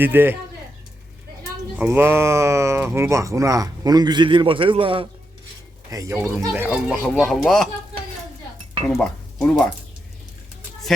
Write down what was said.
De. Allah, onu bak ona. Onun güzelliğine baksanız la. Hey yavrum be, Allah Allah Allah. Onu bak, onu bak.